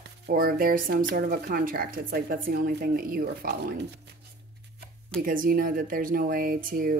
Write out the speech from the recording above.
Or if there's some sort of a contract, it's like that's the only thing that you are following. Because you know that there's no way to